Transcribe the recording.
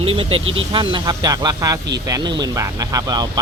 Limited Edition นะครับ จากราคา 410,000 บาทนะครับ เราป